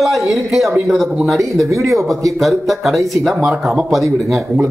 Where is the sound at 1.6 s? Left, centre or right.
Right.